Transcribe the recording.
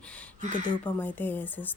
ఇంకా ధూపం అయితే వేసేస్తాను.